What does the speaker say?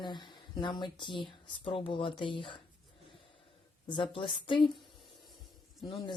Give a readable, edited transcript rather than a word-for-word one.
На меті спробувати їх заплести. Ну, не